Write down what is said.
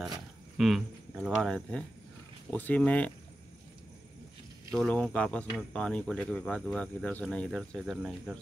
डलवा रहे थे। उसी में दो लोगों का आपस में पानी को लेकर विवाद हुआ कि इधर से नहीं इधर से, इधर नहीं इधर।